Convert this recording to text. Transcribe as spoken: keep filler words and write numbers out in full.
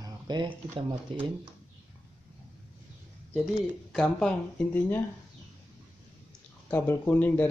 Oke, kita matiin. Jadi gampang, intinya kabel kuning dari